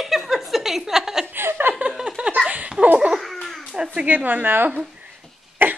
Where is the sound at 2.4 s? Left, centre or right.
Right.